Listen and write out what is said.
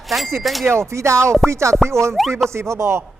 แบงค์10แบงค์เดียว ฟรีดาวน์ฟรีจัด ฟรีโอน ฟรีภาษีพรบ.